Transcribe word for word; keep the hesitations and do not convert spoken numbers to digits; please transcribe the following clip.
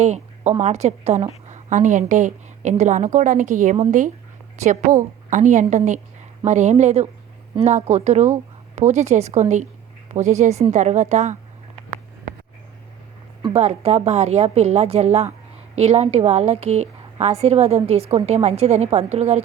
ఓ మాట చెప్తాను అని అంటే, ఇందులో అనుకోవడానికి ఏముంది చెప్పు అని అంటుంది. మరేం లేదు, నా కూతురు పూజ చేసుకుంది. పూజ చేసిన తర్వాత భర్త, భార్య, పిల్ల, జల్ల ఇలాంటి వాళ్ళకి ఆశీర్వాదం తీసుకుంటే మంచిదని పంతులు గారు.